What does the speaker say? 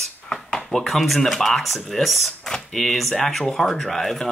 What comes in the box of this is the actual hard drive, and